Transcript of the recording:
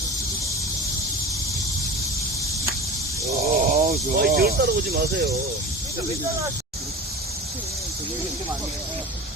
아, 좋아. 절 따라오지 마세요.